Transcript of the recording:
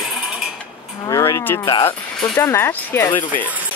We already did that. We've done that, yeah. A little bit.